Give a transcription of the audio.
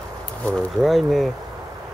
Урожайные.